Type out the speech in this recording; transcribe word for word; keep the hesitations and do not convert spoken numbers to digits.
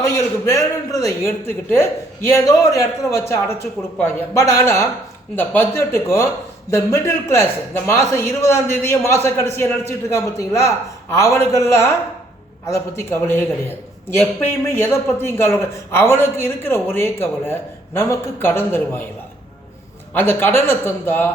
அவங்களுக்கு வேணுன்றதை எடுத்துக்கிட்டு ஏதோ ஒரு இடத்துல வச்சு அடைச்சி கொடுப்பாங்க. பட் ஆனால் இந்த பட்ஜெட்டுக்கும் இந்த மிடில் கிளாஸ், இந்த மாதம் இருபதாம் தேதியே மாத கடைசியாக நினச்சிட்டு இருக்கான் பார்த்தீங்களா, அவனுக்கெல்லாம் அதை பற்றி கவலையே கிடையாது. எப்பயுமே எதை பற்றியும் கவலை கிடையாது. அவனுக்கு இருக்கிற ஒரே கவலை, நமக்கு கடன் தருவாங்களா, அந்த கடனை தந்தால்.